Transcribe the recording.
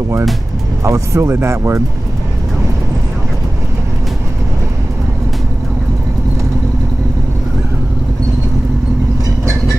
One. I was feeling that one.